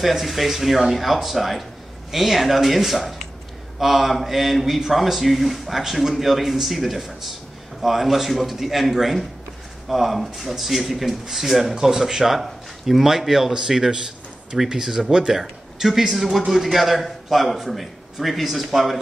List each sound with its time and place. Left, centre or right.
0.0 s a man's voice: centre